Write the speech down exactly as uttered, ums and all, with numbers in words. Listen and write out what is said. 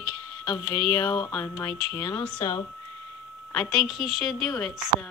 A video on my channel, so I think he should do it. So.